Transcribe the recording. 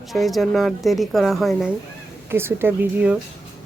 সেই জন্য আর দেরি করা হয় নাই। কিছুটা ভিডিও।